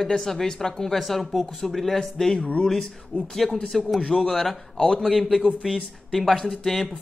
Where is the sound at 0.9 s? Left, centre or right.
Centre.